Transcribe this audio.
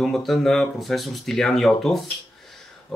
Думата на професор Стилиян Йотов.